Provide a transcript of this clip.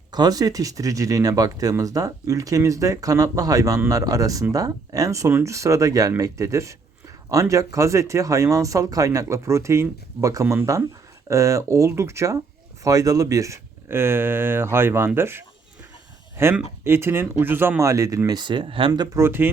Kaz yetiştiriciliğine baktığımızda ülkemizde kanatlı hayvanlar arasında en sonuncu sırada gelmektedir. Ancak kaz eti hayvansal kaynaklı protein bakımından oldukça faydalı bir hayvandır. Hem etinin ucuza mal edilmesi hem de protein